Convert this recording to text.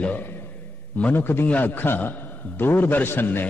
منکھ دیاں اکھاں دوردرشن نیں۔